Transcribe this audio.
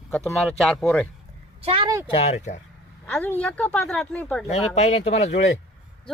का तुम्हाला चार पोर आहे? चार आहे का? चार आहे, चार. अजून एक पदरात नाही पडलं बाबा. नाही नाही, पहिले तुम्हाला जुळे.